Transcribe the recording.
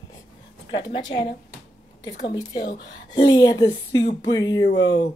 Subscribe to my channel. There's gonna be still Leah the superhero.